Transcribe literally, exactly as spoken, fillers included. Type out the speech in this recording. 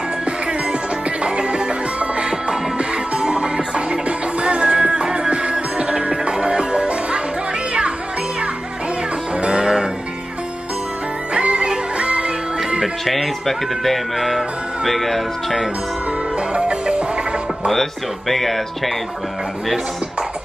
Sir. The chains back in the day, man. Big ass chains. Well, that's still big ass chains, but this.